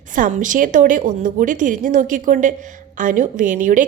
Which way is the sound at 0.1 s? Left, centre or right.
Right.